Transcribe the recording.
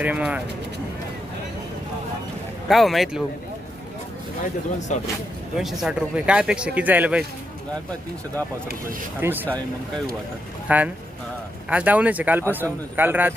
अरे मग काय हो माहितलं भाऊ? माहिती 260 रुपये. 260 रुपये. काय अपेक्षा, किती जायला पाहिजे? जायला पाहिजे 310-5 रुपये अपेक्षा आहे, मग काय हो आता. हा ना? हा. आज डाऊनच आहे कालपासून. डाऊनच आहे. काल रात.